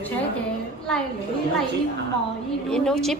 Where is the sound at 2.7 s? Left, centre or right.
Centre.